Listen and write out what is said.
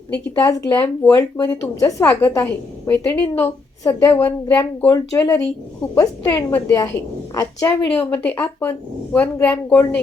Nikita's glam वर्ल्डमध्ये तुमचं स्वागत आहे. मैत्रिणींनो, सध्या 1 gram gold jewellery खूपच ट्रेंडमध्ये आहे. आजच्या व्हिडिओमध्ये आपण 1 ग्रॅम गोल्ड.